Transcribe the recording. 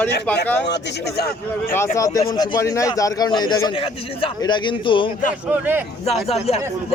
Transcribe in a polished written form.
পাকা, কাঁচা তেমন সুপারি নাই, যার কারণে এই দেখেন এটা কিন্তু।